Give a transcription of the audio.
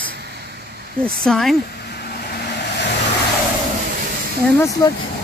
This sign. And let's look.